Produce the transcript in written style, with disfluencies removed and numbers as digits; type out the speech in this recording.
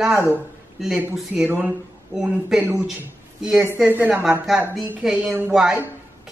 Lado le pusieron un peluche. Y este es de la marca DKNY.